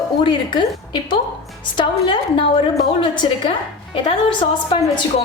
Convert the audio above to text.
ஊறி இருக்கு. இப்போ ஸ்டவ்ல நான் ஒரு பவுல் வச்சிருக்கேன். ஏதாவது ஒரு சாஸ்பேன் வச்சுக்கோங்க.